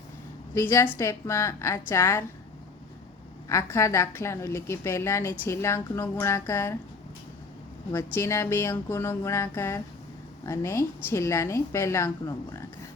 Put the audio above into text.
ત્રીજા સ્ટેપમાં આ ચાર આખા દાખલાનો, એટલે કે પહેલાં અને છેલ્લા અંકનો ગુણાકાર, વચ્ચેના બે અંકોનો ગુણાકાર અને છેલ્લાને પહેલા અંકનો ગુણાકાર.